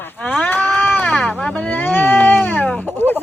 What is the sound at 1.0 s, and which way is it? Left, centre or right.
Speech, centre.